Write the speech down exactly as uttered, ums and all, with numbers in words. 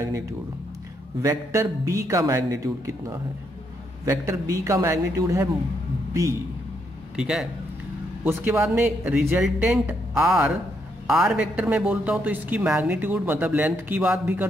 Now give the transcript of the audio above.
Magnitude vector B का magnitude कितना है? वेक्टर बी का मैग्नीट्यूड है बी, ठीक है। उसके बाद में resultant are, are vector में बोलता हूं तो इसकी मैग्नीट्यूड मतलब लेंथ की बात भी कर।